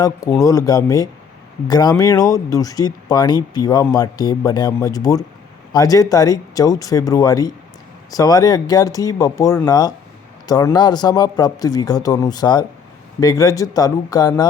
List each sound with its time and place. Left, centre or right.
0.0 s speech: centre